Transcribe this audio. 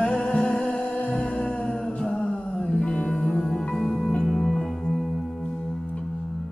Where are you?